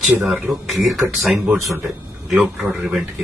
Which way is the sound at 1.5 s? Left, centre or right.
Right.